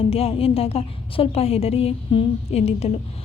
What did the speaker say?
ಬಂದ್ಯಾ ಎಂದಾಗ ಸ್ವಲ್ಪ ಹೆದರಿಯೇ ಹ್ಞೂ ಎಂದಿದ್ದಳು.